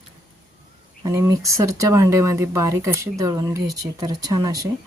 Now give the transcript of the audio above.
आणि मिक्सरच्या भांड्यामध्ये बारीक अशी दळून घ्यायची. तर छान असे.